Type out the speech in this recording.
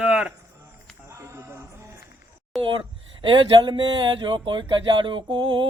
એ જલમે જો કોઈ કજાડું.